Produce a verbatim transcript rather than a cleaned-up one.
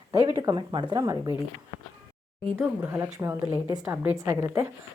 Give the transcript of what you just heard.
ದಯವಿಟ್ಟು ಕಮೆಂಟ್ ಮಾಡಿದ್ರೆ ಮರಿಬೇಡಿ. ಇದು ಗೃಹಲಕ್ಷ್ಮಿ ಒಂದು ಲೇಟೆಸ್ಟ್ ಅಪ್ಡೇಟ್ಸ್ ಆಗಿರುತ್ತೆ.